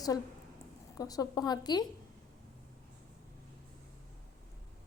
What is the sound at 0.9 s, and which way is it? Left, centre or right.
Speech, centre.